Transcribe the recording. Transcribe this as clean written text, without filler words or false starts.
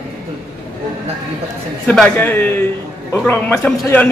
Sebagai orang macam saya.